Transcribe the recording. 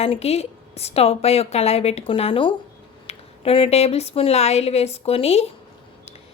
దానికి స్టవ్ పై ఒక కళాయి పెట్టుకున్నాను. 2 టేబుల్ స్పూన్ల ఆయిల్ వేసుకొని.